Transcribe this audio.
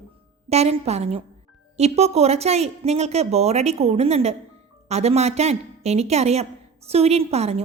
ധരൻ പറഞ്ഞു. ഇപ്പോൾ കുറച്ചായി നിങ്ങൾക്ക് ബോറടി കൂടുന്നുണ്ട്. അത് മാറ്റാൻ എനിക്കറിയാം, സൂര്യൻ പറഞ്ഞു.